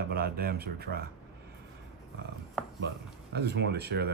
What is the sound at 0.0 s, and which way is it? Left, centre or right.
Speech, right.